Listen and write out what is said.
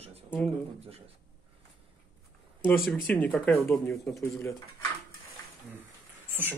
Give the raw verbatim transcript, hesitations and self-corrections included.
Ну, да. Держать. Но субъективнее, какая удобнее, вот, на твой взгляд? Слушай,